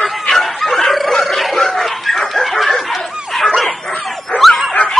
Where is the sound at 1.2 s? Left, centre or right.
Centre.